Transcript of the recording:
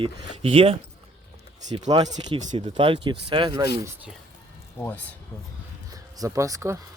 Є. Всі пластики, всі детальки, все на місці. Ось. Запаска.